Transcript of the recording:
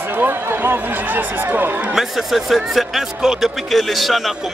Comment vous jugez ce score? Mais c'est un score depuis que les CHAN a commencé.